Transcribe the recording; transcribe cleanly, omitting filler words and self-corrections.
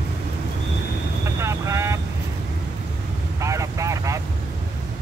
รับทราบครับ ตายรับทราบครับ